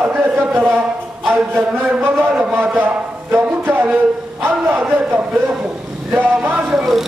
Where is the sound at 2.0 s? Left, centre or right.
Right.